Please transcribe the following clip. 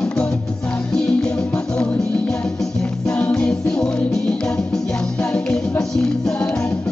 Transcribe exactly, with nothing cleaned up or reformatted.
Сакием мотория, Херсонесы Ольвия, Ялта.